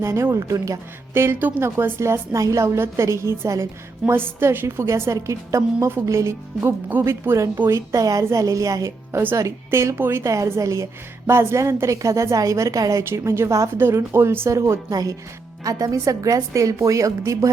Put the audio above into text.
उलटून घ्या. तेल तूप नको असल्यास नाही लावलं तरीही चालेल. मस्त अशी फुग्यासारखी टम्म फुगलेली गुबगुबीत पुरणपोळी तयार झालेली आहे. सॉरी, तेलपोळी तयार झाली आहे. भाजल्यानंतर एखाद्या जाळीवर काढायची, म्हणजे वाफ धरून ओलसर होत नाही. आता मी सगळ्याच तेलपोळी अगदी.